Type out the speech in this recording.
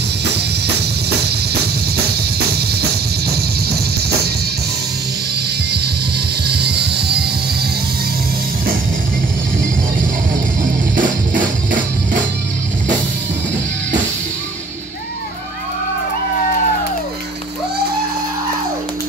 (no speech)